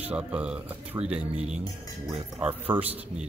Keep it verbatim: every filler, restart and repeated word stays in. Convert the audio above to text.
Up a, a three-day meeting with our first meeting.